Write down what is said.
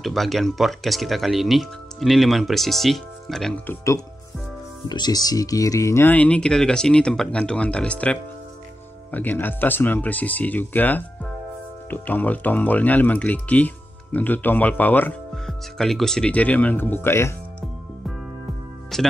Untuk bagian port case kita kali ini lumayan presisi, nggak ada yang ketutup. Untuk sisi kirinya ini kita dikasih ini tempat gantungan tali strap. Bagian atas lumayan presisi juga. Untuk tombol-tombolnya lumayan clicky. Untuk tombol power sekaligus sidik jari lumayan kebuka ya.